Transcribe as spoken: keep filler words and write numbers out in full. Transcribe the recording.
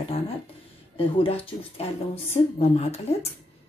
ይረዳናል። ሆዳችን ውስጥ ያለውን ስብ በማቅለጥ።